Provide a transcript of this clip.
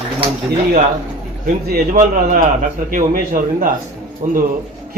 ಇದೀಗ ಯಜಮಾನರಾದ doctor K Umesh ಅವರಿಂದ ಒಂದು.